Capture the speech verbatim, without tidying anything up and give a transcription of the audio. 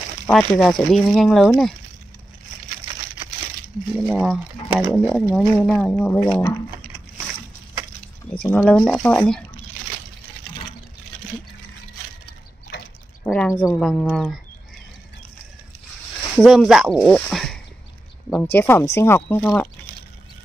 Khoai từ giờ trở đi mới nhanh lớn này. Không biết là vài bữa nữa thì nó như thế nào, nhưng mà bây giờ để cho nó lớn đã các bạn nhé. Tôi đang dùng bằng rơm rạ ủ, bằng chế phẩm sinh học nhé các bạn.